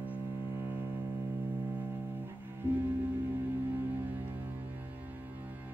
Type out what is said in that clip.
(no speech)